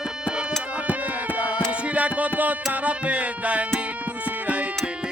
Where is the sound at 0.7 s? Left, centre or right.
Right.